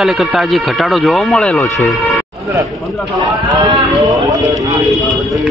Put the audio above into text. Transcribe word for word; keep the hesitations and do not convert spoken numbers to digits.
કરતાં આજે ઘટાડો જોવા મળેલો છે.